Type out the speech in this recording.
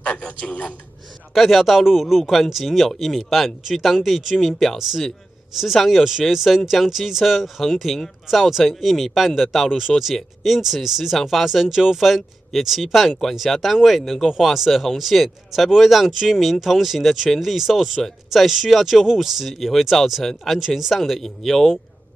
代表敬仰的。该条道路路宽仅有1.5米，据当地居民表示，时常有学生将机车横停，造成1.5米的道路缩减，因此时常发生纠纷。也期盼管辖单位能够划设红线，才不会让居民通行的权利受损，在需要救护时也会造成安全上的隐忧。